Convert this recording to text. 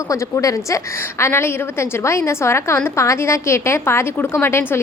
கொஞ்சம் கூட இருந்துச்சு, அதனால் 25 ரூபாய். இந்த சொரக்காய் வந்து பாதி தான் கேட்டேன், பாதி கொடுக்க மாட்டேன்னு சொல்லி.